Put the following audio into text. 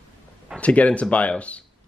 To get into BIOS.